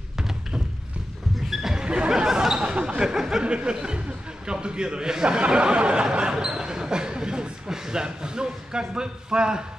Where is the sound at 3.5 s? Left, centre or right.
Right.